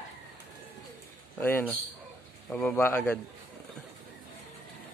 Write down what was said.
So, ayan o. Pababa agad.